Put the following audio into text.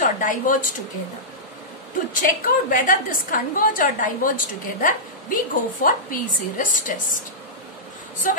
Or diverge together. To check out whether this converge or diverge together, we go for P-series test. So